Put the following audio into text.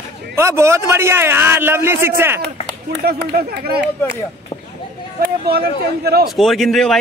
ओ बहुत बढ़िया यार, लवली सिक्स है। उल्टा सुल्टा फेंक रहा है। बढ़िया। ये बॉलर चेंज करो। स्कोर गिन रहे हो भाई?